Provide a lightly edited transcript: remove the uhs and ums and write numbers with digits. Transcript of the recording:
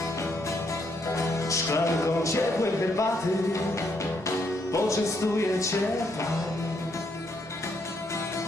Szklanką ciepłej herbaty poczęstuje cię pan.